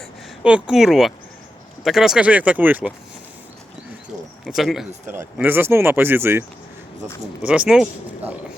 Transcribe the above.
О, курва. Так розкажи, як так вийшло. Нічого. Ну, це ж Буду стирати. Не заснув на позиції? Заснув. Заснув?